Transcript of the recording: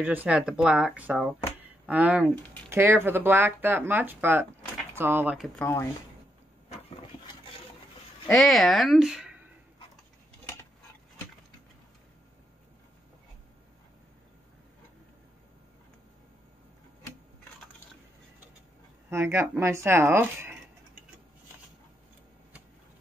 Just had the black, so I don't care for the black that much, but it's all I could find. And I got myself